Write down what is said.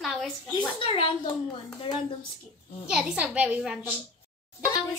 Flowers. This is the random one, the random skin. Yeah, these are very random. Flowers.